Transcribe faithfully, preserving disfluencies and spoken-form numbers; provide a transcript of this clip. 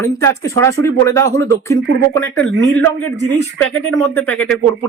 অনিন্দিতা, আজকে সরাসরি বলে দেওয়া হলো দক্ষিণ পূর্ব কোণে একটা নীল রঙের জিনিস প্যাকেটের মধ্যে প্যাকেটে কর্পূর।